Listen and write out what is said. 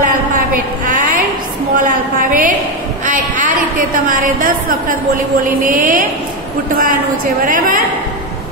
Alphabet I, small alphabet I. આ રીતે તમારે 10 વખત બોલી બોલીને ઉઠવાનું છે, બરાબર?